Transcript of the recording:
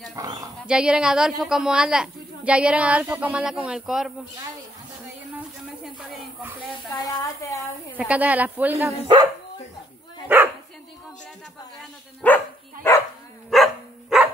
Ya vieron a Adolfo cómo anda. Ya vieron a Adolfo cómo anda con el corvo. Gaby, antes de irnos yo me siento bien incompleta. Cállate, Ángela. Sacándose las pulgas. Me siento incompleta porque ya no tenemos aquí.